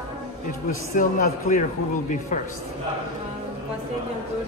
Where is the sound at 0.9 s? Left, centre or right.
Left.